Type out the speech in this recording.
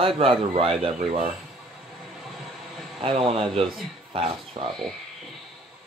I'd rather ride everywhere. I don't want to just fast travel.